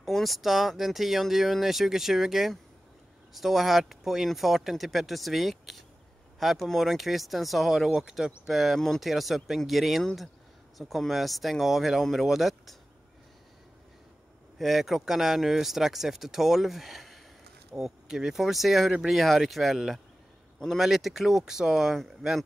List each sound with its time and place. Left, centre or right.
0.0 s speech: centre
14.6 s speech: centre